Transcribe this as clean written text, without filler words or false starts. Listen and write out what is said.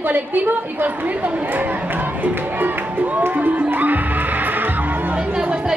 Colectivo y construir comunidad. Frente a vuestra.